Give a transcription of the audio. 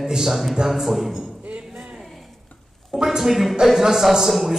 It shall be done for you. Wobɛtumi de agyina saa asɛm.